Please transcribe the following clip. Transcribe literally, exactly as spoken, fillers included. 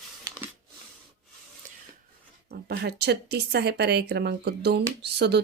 पहा, छत्तीसचा आहे पर्याय क्रमांक दोन, सदो.